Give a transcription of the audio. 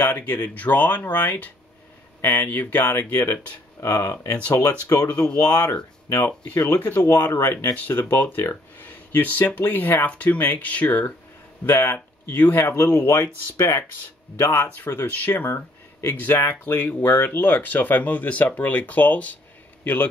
Got to get it drawn right, and you've got to get it. And so let's go to the water. Now, here, look at the water right next to the boat there. You simply have to make sure that you have little white specks, dots for the shimmer, exactly where it looks. So if I move this up really close, you look.